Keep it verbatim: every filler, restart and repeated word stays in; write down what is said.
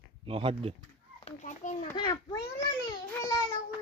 No hajje.